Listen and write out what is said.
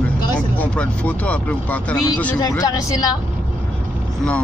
On prend une photo, après vous partez à la maison si vous voulez. Caracena. Non.